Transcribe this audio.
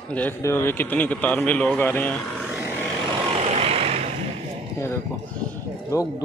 देख रहे होगे कितनी कतार में लोग आ रहे हैं। ये देखो लोग।